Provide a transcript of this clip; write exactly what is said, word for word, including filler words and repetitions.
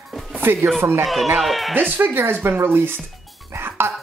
Figure from NECA. Now, this figure has been released uh,